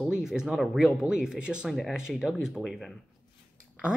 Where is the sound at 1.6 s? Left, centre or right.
Centre.